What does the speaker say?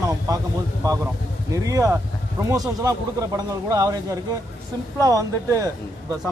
நம்ம பார்க்கும்போது பார்க்குறோம். நிறைய ப்ரொமோஷன்ஸ்லாம் கொடுக்குற படங்கள் கூட ஆவரேஜாக இருக்குது. சிம்பிளாக வந்துட்டு இப்போ.